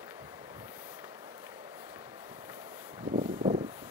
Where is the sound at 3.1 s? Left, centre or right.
Right.